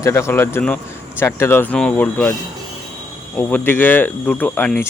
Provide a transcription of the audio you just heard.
এটা খোলার জন্য চারটে 10 নম্বর বল্টু আছে, ওপর দিকে দুটো আর নিচে।